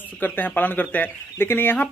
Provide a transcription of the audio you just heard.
करते हैं, पालन करते हैं। लेकिन यहाँ।